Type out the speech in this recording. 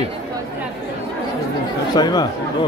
Šta ima?